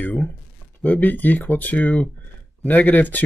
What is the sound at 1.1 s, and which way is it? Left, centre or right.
Speech, left.